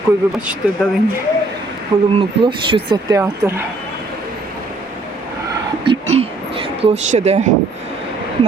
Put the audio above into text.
Ви бачите вдалині головну площу, це театр. Площа, де